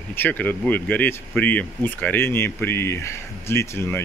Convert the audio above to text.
И чек этот будет гореть при ускорении, при длительной